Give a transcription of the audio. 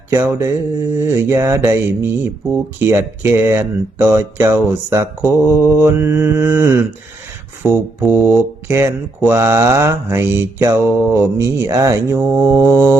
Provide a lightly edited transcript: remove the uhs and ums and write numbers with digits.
เจ้าเด้อ อย่าได้มีผู้เคียดแค้นต่อเจ้าสักคน ผูกแขนขวาให้เจ้ามีอายุ